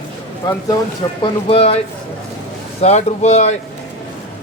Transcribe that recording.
55, 56 रुपये, 60 रुपये.